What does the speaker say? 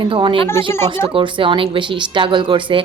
কিন্তু অনেক বেশি কষ্ট করছে, অনেক বেশি স্ট্রাগল করছে।